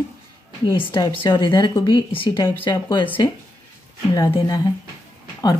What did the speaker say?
ये इस टाइप से, और इधर को भी इसी टाइप से आपको ऐसे मिला देना है। और